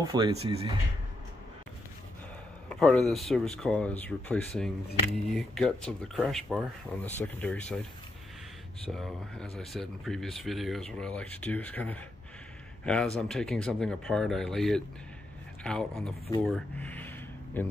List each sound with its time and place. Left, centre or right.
0.0 s speech: centre
2.7 s speech: centre
8.8 s speech: centre